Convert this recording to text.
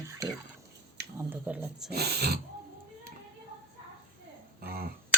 একটু অন্ধকার লাগছে।